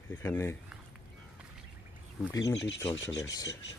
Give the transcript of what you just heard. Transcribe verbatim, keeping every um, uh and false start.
এখানে হুগলি নদীর জল চলে আসছে।